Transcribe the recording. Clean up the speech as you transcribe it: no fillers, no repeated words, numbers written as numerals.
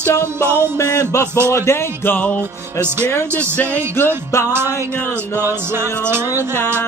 A moment before they go, scared to say goodbye.